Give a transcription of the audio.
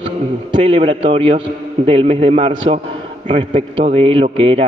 Celebratorios del mes de marzo respecto de lo que era.